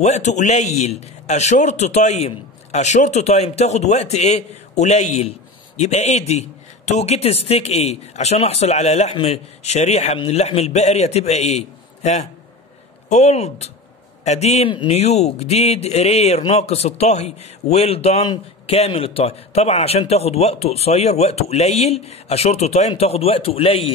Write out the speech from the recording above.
وقت قليل، a short time، a short time تاخد وقت إيه؟ قليل. يبقى إيه دي؟ To get steak إيه؟ عشان احصل على لحم، شريحة من اللحم البقري هتبقى إيه؟ ها، old قديم، new جديد، rare ناقص الطهي، well done كامل الطهي. طبعا عشان تاخد وقت قصير، وقت قليل، a short time تاخد وقت قليل.